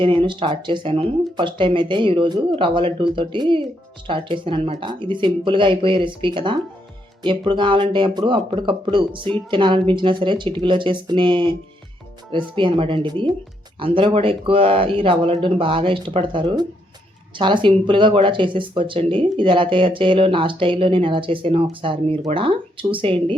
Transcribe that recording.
నేను స్టార్ట్ చేశాను. First time అయితే ఈరోజు రవ్వ లడ్డూలతోటి స్టార్ట్ చేశాను అనమాట. ఇది సింపుల్గా అయిపోయే రెసిపీ కదా. ఎప్పుడు కావాలంటే అప్పుడు అప్పటికప్పుడు స్వీట్ తినాలనిపించినా సరే చిటికలో చేసుకునే రెసిపీ అనమాట అండి ఇది. అందరూ కూడా ఎక్కువ ఈ రవ్వ లడ్డూని బాగా ఇష్టపడతారు. చాలా సింపుల్గా కూడా చేసేసుకోవచ్చండి. ఇది ఎలా తయారు చేయాలో నా స్టైల్లో నేను ఎలా చేసానో ఒకసారి మీరు కూడా చూసేయండి.